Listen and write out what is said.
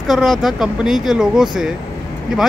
कर रहा था कंपनी के लोगों से कि भाई।